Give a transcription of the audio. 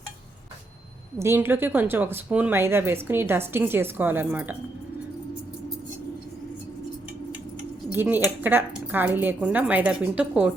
దీంట్లోకి కొంచెం ఒక స్పూన్ మైదా వేసుకుని డస్టింగ్ చేసుకోవాలన్నమాట. గిన్నె ఎక్కడ ఖాళీ లేకుండా మైదా పిండితో కోట్.